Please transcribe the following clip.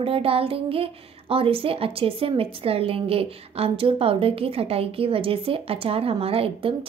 डाल देंगे और इसे अच्छे से मिक्स कर लेंगे। आमचूर पाउडर की खटाई की वजह से अचार हमारा एकदम।